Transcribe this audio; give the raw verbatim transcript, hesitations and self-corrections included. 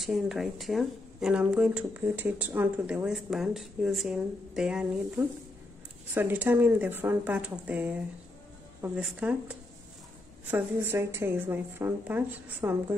Chain right here, and I'm going to put it onto the waistband using the yarn needle. So determine the front part of the of the skirt. So this right here is my front part, so I'm going